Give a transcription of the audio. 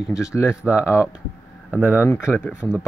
You can just lift that up and then unclip it from the